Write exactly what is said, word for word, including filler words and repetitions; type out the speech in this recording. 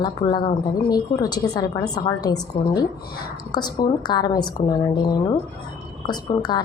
పుల్లగా ఉంటుంది. మీకు రుచికి సరిపడా సాల్ట్ వేసుకోండి. ఒక స్పూన్ కారం వేసుకున్నానండి నేను. ఒక స్పూన్ కారం.